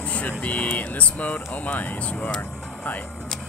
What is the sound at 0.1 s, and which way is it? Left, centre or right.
Speech, left.